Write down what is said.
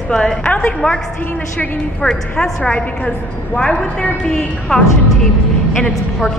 But I don't think Mark's taking the Cherogini for a test ride because why would there be caution tape in its parking